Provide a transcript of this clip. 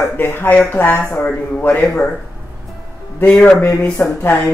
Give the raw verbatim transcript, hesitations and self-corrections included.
The higher class or the whatever, they are maybe sometimes.